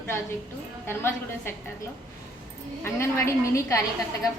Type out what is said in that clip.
Project Dharmajigudem సెక్టార్లో anganwadi mini కార్యకర్తగా.